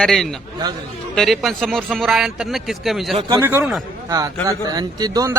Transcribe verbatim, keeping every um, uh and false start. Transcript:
Range तरी पण समोर समोर आल्यानंतर नक्कीच कमी जास्त कमी करू ना. हा, चालतंय. आणि ते दोन.